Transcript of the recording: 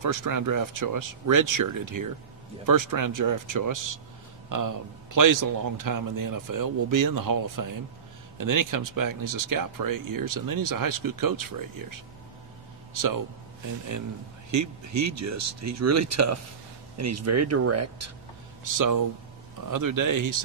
First round draft choice, redshirted here, first round draft choice, plays a long time in the NFL, will be in the Hall of Fame, and then he comes back and he's a scout for 8 years, and then he's a high school coach for 8 years. So, and he's really tough, and he's very direct. So, the other day he said,